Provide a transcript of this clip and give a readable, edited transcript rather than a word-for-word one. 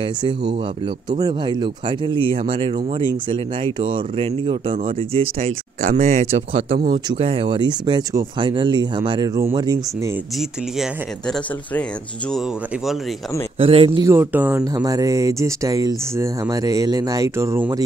कैसे हो आप लोग? तो मेरे भाई लोग, फाइनली हमारे रोमन रिंग्स, LA night और रैंडी ऑर्टन और एजे स्टाइल्स का मैच अब खत्म हो चुका है और इस मैच को फाइनली हमारे रोमन रिंग्स ने जीत लिया है। दरअसल फ्रेंड्स, जो राइवलरी हमें रैंडी ऑर्टन, हमारे एजे स्टाइल्स, हमारे एलए नाइट और रोमन।